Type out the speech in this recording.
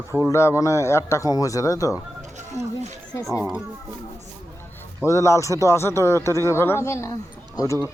ফুলটা মানে একটা কম হয়েছে, তাই তো? এই যে শেষের দিকে ফুল আছে। ওই যে লাল সুতো আছে তো, তৈরি করে ফেলেন। হবে না। ওইটুকু।